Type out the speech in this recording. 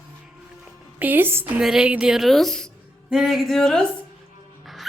Biz nereye gidiyoruz? Nereye gidiyoruz?